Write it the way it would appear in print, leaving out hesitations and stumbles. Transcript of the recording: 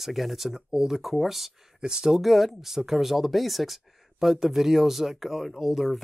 Again, it's an older course. It's still good, still covers all the basics, but the video's an older.